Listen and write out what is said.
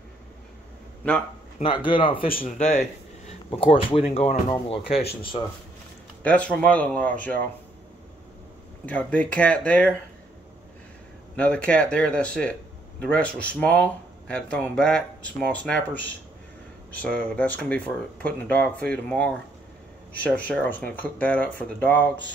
Not good on fishing today. Of course, we didn't go in our normal location, so that's for mother-in-law's, y'all. Got a big cat there. Another cat there, that's it. The rest were small. Had to throw them back. Small snappers. So that's going to be for putting the dog food tomorrow. Chef Cheryl's going to cook that up for the dogs.